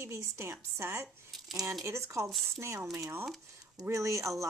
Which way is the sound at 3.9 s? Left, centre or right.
Right.